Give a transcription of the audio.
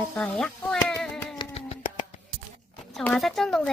거예요. 우와. 저와 사촌 동생.